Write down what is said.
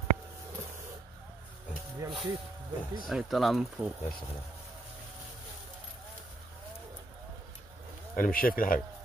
بيعمل كيف؟ بيعمل كيف؟ اهي طالعة من فوق. بس خلاص، أنا مش شايف كده حاجة.